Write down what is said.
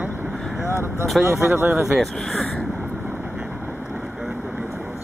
42 49.